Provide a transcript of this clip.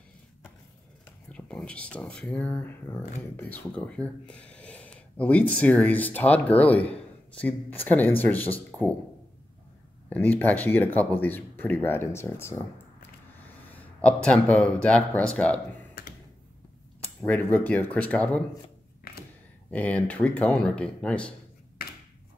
Got a bunch of stuff here. All right, base will go here. Elite Series, Todd Gurley. See, this kind of insert is just cool. And these packs, you get a couple of these pretty rad inserts. So, up-tempo, Dak Prescott. Rated rookie of Chris Godwin. And Tarik Cohen rookie. Nice.